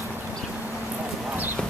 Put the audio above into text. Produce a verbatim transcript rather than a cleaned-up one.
Oh, wow.